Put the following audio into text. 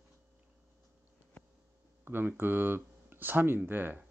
그 다음에 그 3인데.